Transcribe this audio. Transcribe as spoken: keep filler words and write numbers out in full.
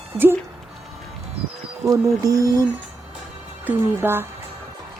যে কোনো দিন তুমি বা।